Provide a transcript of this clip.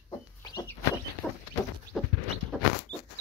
(no speech)